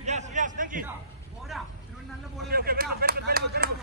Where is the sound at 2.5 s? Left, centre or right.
Right.